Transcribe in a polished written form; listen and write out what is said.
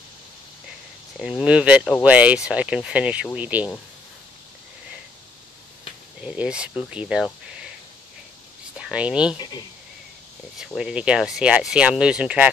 And move it away so I can finish weeding. It is spooky though. It's tiny. Where did it go? See, I'm losing track.